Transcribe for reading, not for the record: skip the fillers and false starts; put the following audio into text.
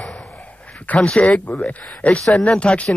Kanskje jeg sender en taxi.